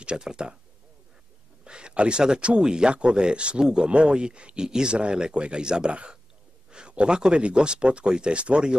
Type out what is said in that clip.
24. Ali sada čuj, Jakove, slugo moj, i Izraele kojega izabrah. Ovako veli Gospod koji te je stvorio.